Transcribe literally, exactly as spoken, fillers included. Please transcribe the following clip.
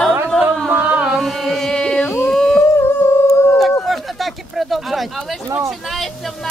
До мами. Так можна так і продовжати. Але ж починається в нас.